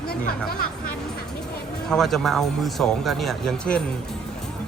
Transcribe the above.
เงินผ่อนก็หลักพันค่ะไม่แพงมาก ถ้าว่าจะมาเอามือสองกันเนี่ย อย่างเช่น